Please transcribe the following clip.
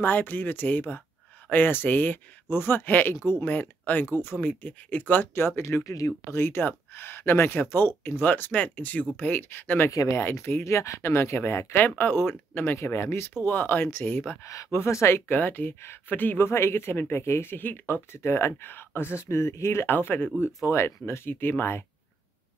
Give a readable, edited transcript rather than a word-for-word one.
Mig blive taber. Og jeg sagde, hvorfor have en god mand og en god familie, et godt job, et lykkeligt liv og rigdom, når man kan få en voldsmand, en psykopat, når man kan være en failure, når man kan være grim og ond, når man kan være misbruger og en taber. Hvorfor så ikke gøre det? Fordi hvorfor ikke tage min bagage helt op til døren, og så smide hele affaldet ud foran den og sige, det er mig.